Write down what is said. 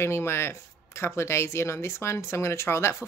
Only my couple of days in on this one, so I'm going to trial that for